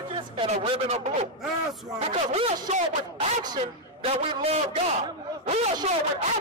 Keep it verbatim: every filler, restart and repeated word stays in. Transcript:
And a ribbon of blue. That's right. Because we are showing with action that we love God. We are showing with action.